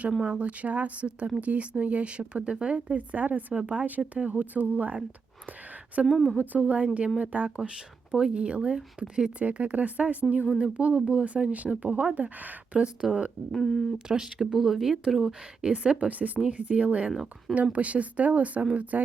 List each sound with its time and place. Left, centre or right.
0.2 s speech: right
6.1 s a woman's voice: centre
6.3 s speech: right; by 9.3 s centre
9.4 s speech: right
13.0 s a woman's voice: centre
13.5 s speech: centre
14.1 s speech: centre
15.3 s speech: centre